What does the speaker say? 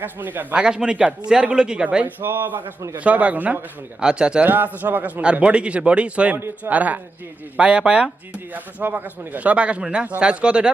আকাশমণি কাঠ। আকাশমণি কাঠ। চেয়ারগুলো কি কাঠ ভাই? সব আকাশমণি কাঠ। সব আগুন না? সব আকাশমণি কাঠ। আচ্ছা আচ্ছা। যা আছে সব আকাশমণি কাঠ। আর বডি কিসের? Body same. আর জি জি জি। পায়া পায়া? জি জি, আপনার সব আকাশমণি কাঠ। সব আকাশমণি না? সাইজ কত এটা?